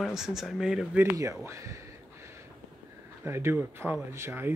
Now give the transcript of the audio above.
While since I made a video. I do apologize.